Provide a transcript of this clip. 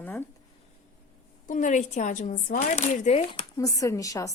Bunlara ihtiyacımız var. Bir de mısır nişastası.